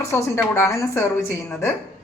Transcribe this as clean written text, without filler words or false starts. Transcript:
സോസിന്റെ കൂടാണ് ഇന്ന് സെർവ് ചെയ്യുന്നത്.